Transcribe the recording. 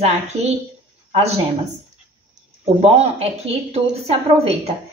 Aqui as gemas. O bom é que tudo se aproveita.